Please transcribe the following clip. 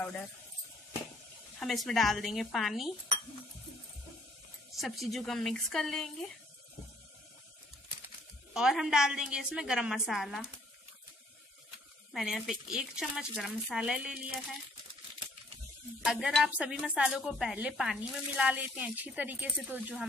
Powder. हम इसमें डाल देंगे पानी। सब चीज़ों को मिक्स कर लेंगे और हम डाल देंगे इसमें गरम मसाला। मैंने यहाँ पे 1 चम्मच गरम मसाला ले लिया है। अगर आप सभी मसालों को पहले पानी में मिला लेते हैं अच्छी तरीके से तो जो हम